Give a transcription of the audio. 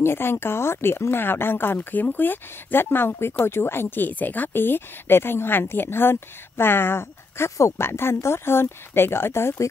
Như Thanh có điểm nào đang còn khiếm khuyết, rất mong quý cô chú anh chị sẽ góp ý để Thanh hoàn thiện hơn và khắc phục bản thân tốt hơn để gửi tới quý.